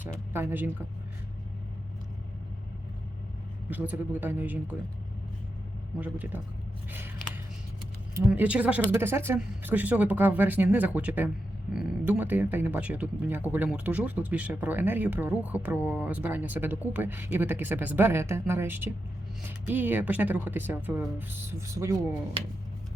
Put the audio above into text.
Тайна жінка. Можливо, це ви були тайною жінкою. Може бути і так. І через ваше розбите серце, скоріше всього, ви поки в вересні не захочете думати, та й не бачу я тут ніякого лямур-тужур, тут більше про енергію, про рух, про збирання себе докупи, і ви таки себе зберете нарешті. І почнете рухатися в свою.